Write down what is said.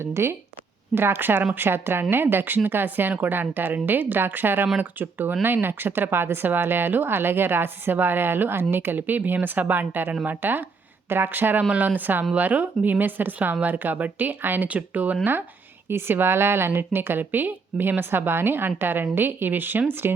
ఉంది. ద్రాక్షారామ క్షేత్రాన్నే దక్షిణ కాశీ అని కూడా అంటారండి. ద్రాక్షారామణకు చుట్టూ ఉన్న ఈ నక్షత్ర పాద శివాలయాలు అలాగే రాశి శివాలయాలు అన్నీ కలిపి భీమసభ అంటారనమాట. ద్రాక్షారామంలోని స్వామివారు భీమేశ్వర స్వామివారు కాబట్టి ఆయన చుట్టూ ఉన్న ఈ శివాలయాలన్నింటినీ కలిపి భీమసభ అని అంటారండి. ఈ విషయం శ్రీ